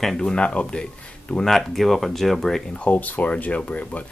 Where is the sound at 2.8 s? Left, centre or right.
Left.